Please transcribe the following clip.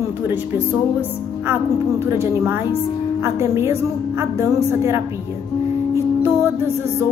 Acupuntura de pessoas, a acupuntura de animais, até mesmo a dança terapia e todas as